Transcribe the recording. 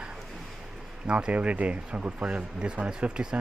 Not every day, it's not good for health. This one is 50 cents.